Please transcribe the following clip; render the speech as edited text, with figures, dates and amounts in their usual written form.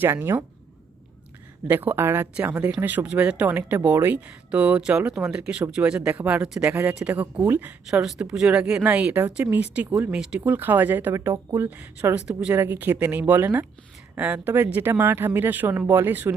জানিও। দেখো, আর হচ্ছে আমাদের এখানে সবজি বাজারটা অনেকটা বড়ই, তো চলো তোমাদেরকে সবজি বাজার দেখাবো। আর হচ্ছে দেখা যাচ্ছে দেখো কুল, সরস্বতী পুজোর আগে না, এটা হচ্ছে মিষ্টি কুল, মিষ্টি কুল খাওয়া যায়, তবে টক কুল সরস্বতী পুজোর আগে খেতে নেই বলে না। তবে যেটা মা ঠাম্মিরা বলে শুনি।